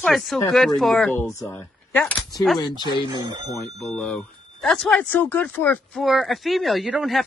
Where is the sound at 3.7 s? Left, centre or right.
Centre.